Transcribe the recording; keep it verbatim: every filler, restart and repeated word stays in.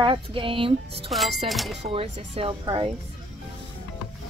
Rats game, it's twelve seventy-four is the sale price.